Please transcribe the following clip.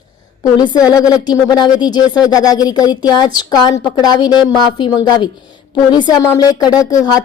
પોલીસે અલગ અલગ ટીમો બનાવી હતી. જે સ્થળે દાદાગીરી કરી ત્યાં જ કાન પકડાવીને માફી મંગાવી. પોલીસે આ મામલે કડક હાથ.